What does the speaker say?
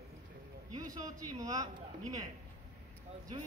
優勝チームは2名。準